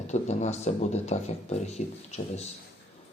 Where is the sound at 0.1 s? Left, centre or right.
Left.